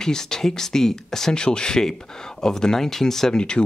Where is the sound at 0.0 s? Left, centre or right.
Centre.